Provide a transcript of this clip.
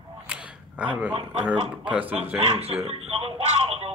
I haven't heard Pastor James yet. A little while ago.